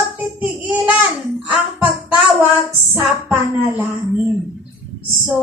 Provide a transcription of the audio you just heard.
Titigilan ang pagtawag sa panalangin. So,